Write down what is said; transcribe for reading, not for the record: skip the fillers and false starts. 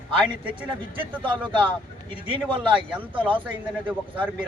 ఆయన తెచ్చిన విద్యుత్ తాలూకా ఇది దీనివల్ల ఎంత లాస్ అయిందనేది ఒకసారి మీరు.